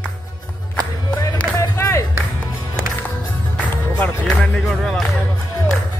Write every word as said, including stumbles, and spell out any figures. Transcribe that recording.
ඕකට පියමැන්නේ කිව්වට ලස්සනයි බං.